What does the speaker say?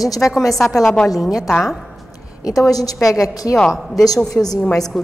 A gente vai começar pela bolinha, tá? Então, a gente pega aqui, ó, deixa um fiozinho mais curtinho.